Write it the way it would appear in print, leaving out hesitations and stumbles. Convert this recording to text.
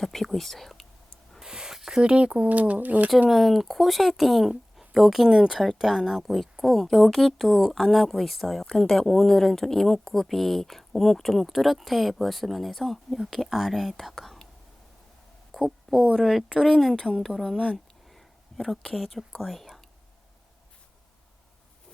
잡히고 있어요. 그리고 요즘은 코 쉐딩 여기는 절대 안 하고 있고 여기도 안 하고 있어요. 근데 오늘은 좀 이목구비 오목조목 뚜렷해 보였으면 해서 여기 아래에다가 콧볼을 줄이는 정도로만 이렇게 해줄 거예요.